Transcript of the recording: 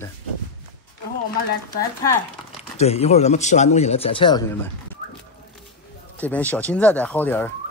然后我们来摘菜。对，一会儿咱们吃完东西来摘菜啊，兄弟们。这边小青菜再薅点儿。